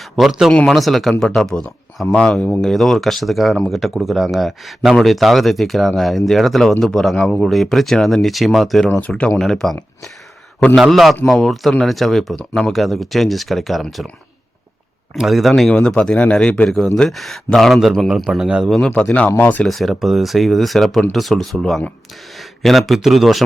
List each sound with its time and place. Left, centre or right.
0.2 s speech: centre; by 2.6 s left
2.6 s speech: centre
9.0 s speech: left
9.4 s speech: centre
10.8 s speech: centre
15.3 s speech: centre
15.7 s speech: centre
16.6 s speech: centre
18.8 s speech: left
19.6 s speech: centre